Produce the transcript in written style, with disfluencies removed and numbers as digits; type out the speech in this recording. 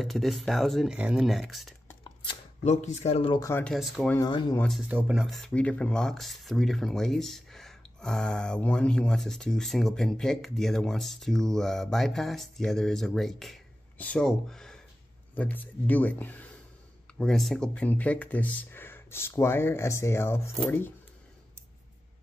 To this 1,000 and the next. Loki's got a little contest going on. He wants us to open up three different locks, three different ways. One, he wants us to single pin pick. The other wants to bypass. The other is a rake. So let's do it. We're going to single pin pick this Squire SAL 40.